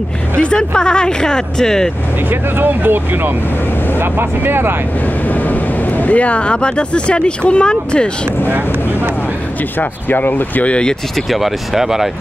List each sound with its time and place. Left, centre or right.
0.4 s speech: centre
2.2 s speech: right
5.3 s speech: left; by 8.1 s centre
8.5 s speech: right
9.8 s speech: left
10.6 s speech: left
11.2 s speech: centre